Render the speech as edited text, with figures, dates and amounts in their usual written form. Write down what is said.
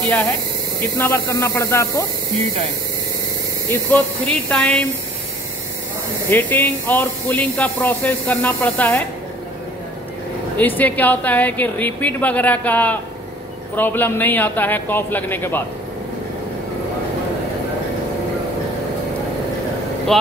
किया है। कितना बार करना पड़ता है आपको? 3 टाइम। इसको 3 टाइम हीटिंग और कूलिंग का प्रोसेस करना पड़ता है। इससे क्या होता है कि रिपीट वगैरह का प्रॉब्लम नहीं आता है कॉफ लगने के बाद। तो।